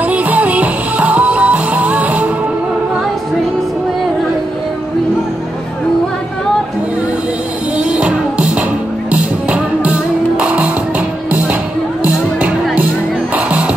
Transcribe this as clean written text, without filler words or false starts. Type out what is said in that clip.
Jelly, jelly, oh my. My strings where I am weak. You are not.